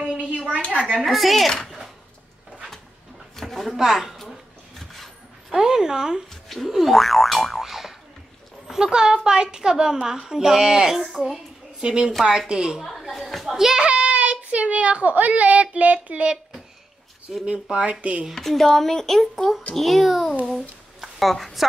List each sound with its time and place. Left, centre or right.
0.0 s a sound: right
0.7 s a woman's voice: right
1.0 s speech: centre
3.3 s a sound: centre
4.7 s vehicle: centre
5.5 s a woman's voice: centre
6.7 s speech: centre
7.6 s boing: centre
8.6 s a woman's voice: centre
11.8 s a woman's voice: right
12.8 s speech: centre
13.7 s speech: right
17.5 s speech: right
18.3 s speech: centre